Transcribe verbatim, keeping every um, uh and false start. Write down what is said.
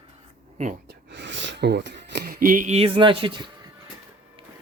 Ну, от. І, і значить.